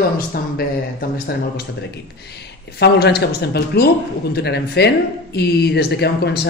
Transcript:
Doncs també estarem al costat de l'equip. Fa molts anys que apostem pel club, ho continuarem fent, i des de que vam començar.